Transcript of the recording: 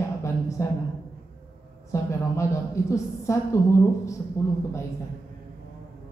Sya'ban ke sana sampai Ramadan itu satu huruf 10 kebaikan.